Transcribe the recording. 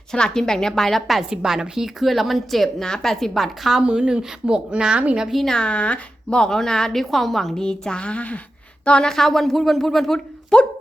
ฉลากกินแบ่งเนี่ยใบละ80 บาทนะพี่เคลื่อนแล้วมันเจ็บนะ 80 บาทข้าวมื้อหนึ่งบวกน้ำอีกนะพี่นะ บอกแล้วนะ ด้วยความหวังดีจ้า ตอนนะคะ วันพุธวันพุธวันพุธพุธ